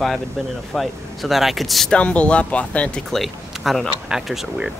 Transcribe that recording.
I had been in a fight so that I could stumble up authentically. I don't know, actors are weird.